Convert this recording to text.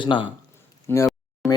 ఇంకా.